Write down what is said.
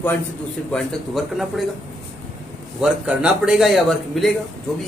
Point से दूसरे point तक तो वर्क करना पड़ेगा, वर्क करना पड़ेगा या वर्क मिलेगा, जो भी।